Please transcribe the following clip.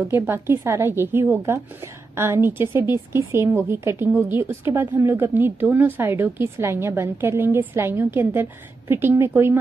बाकी सारा यही होगा। नीचे से भी इसकी सेम वही कटिंग होगी। उसके बाद हम लोग अपनी दोनों साइडों की सिलाइयाँ बंद कर लेंगे। सिलाइयों के अंदर फिटिंग में कोई।